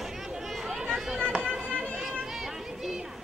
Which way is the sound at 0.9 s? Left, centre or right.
Centre.